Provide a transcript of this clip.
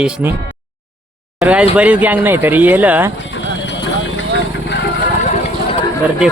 इसनी. तर गाईज, बरीच गँग नाही तरी येल. तर.